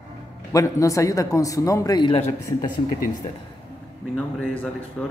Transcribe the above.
Bueno, nos ayuda con su nombre y la representación que tiene usted. Mi nombre es Alex Flores.